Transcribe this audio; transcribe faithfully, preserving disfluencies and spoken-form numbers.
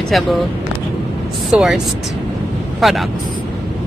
Vegetable sourced products.